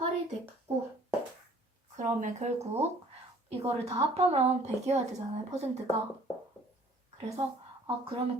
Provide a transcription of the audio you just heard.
8이 됐고, 그러면 결국 이거를 다 합하면 100이어야 되잖아요, 퍼센트가. 그래서 아, 그러면.